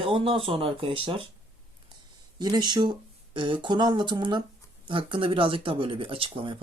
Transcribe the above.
Ondan sonra arkadaşlar, yine şu konu anlatımını hakkında birazcık daha böyle bir açıklama yapalım.